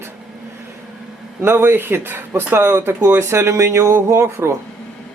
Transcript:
На вихід поставив таку ось алюмінієву гофру.